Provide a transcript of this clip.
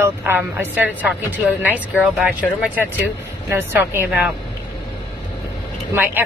I started talking to a nice girl, but I showed her my tattoo, and I was talking about my